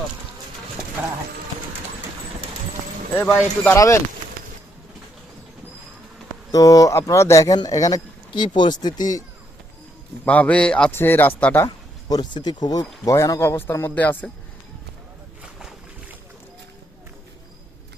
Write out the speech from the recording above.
এ ভাই একটু দাঁড়াবেন। তো আপনারা দেখেন এখানে কি পরিস্থিতি ভাবে আছে রাস্তাটা, পরিস্থিতি খুবই ভয়ানক অবস্থার মধ্যে আছে।